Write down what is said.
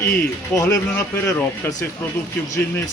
І поглиблена переробка цих продуктів бджільництва.